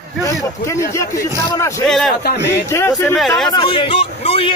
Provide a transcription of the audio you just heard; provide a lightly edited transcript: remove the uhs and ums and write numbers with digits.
Porque ninguém acreditava na gente. Exatamente. Ninguém acreditava na gente. Não ia.